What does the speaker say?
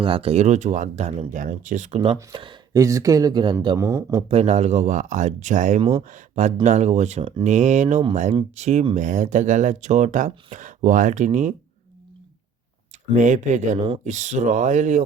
కాక ఈరోజు వాగ్దానం ధ్యానం చేసుకుందాం. యెహెజ్కేలు గ్రంథము 34వ అధ్యాయము 14వ వచనం. నేను మంచి మేతగల చోట వాటిని మేపెదను, ఇశ్రాయేలు.